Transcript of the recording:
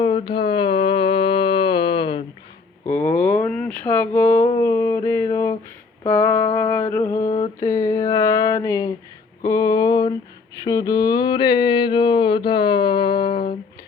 ধন, কোন সাগরের পার হতে আনে কোন সুদূরের ধন।